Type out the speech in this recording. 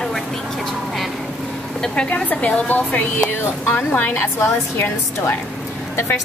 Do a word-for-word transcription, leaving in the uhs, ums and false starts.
To work the kitchen planner. The program is available for you online as well as here in the store. The first